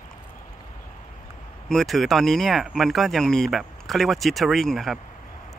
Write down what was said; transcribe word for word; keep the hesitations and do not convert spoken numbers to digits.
มือถือตอนนี้เนี่ยมันก็ยังมีแบบเขาเรียกว่า jittering นะครับ